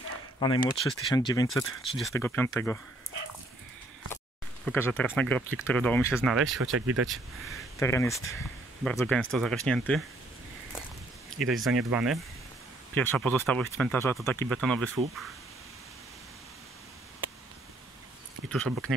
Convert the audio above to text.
a najmłodszy z 1935. Pokażę teraz nagrobki, które udało mi się znaleźć, choć jak widać teren jest bardzo gęsto zarośnięty i dość zaniedbany. Pierwsza pozostałość cmentarza to taki betonowy słup. I tuż obok niego